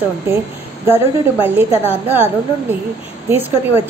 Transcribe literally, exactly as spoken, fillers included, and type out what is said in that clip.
ఉంటే గరుడు మళ్ళీ తన అన్న అరుణుణ్ణి తీసుకొని వచ్చి.